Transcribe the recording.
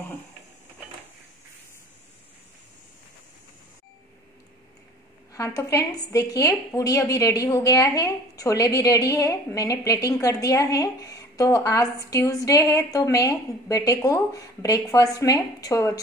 हाँ तो फ्रेंड्स देखिए पूड़ी अभी रेडी हो गया है, छोले भी रेडी है, मैंने प्लेटिंग कर दिया है। तो आज ट्यूसडे है तो मैं बेटे को ब्रेकफास्ट में